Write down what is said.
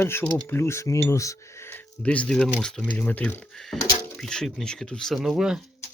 Меншого плюс-мінус десь 90 мм. Підшипнички тут все нове.